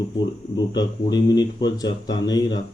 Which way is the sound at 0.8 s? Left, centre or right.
Centre.